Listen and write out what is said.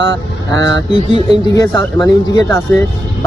কি কি ইন্টিগ্রেট মানে ইন্টিগ্রেট আছে।